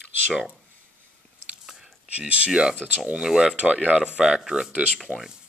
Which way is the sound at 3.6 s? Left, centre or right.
Right.